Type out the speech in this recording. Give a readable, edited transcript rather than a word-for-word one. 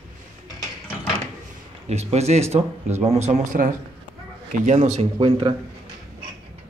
Después de esto les vamos a mostrar que ya no se encuentra.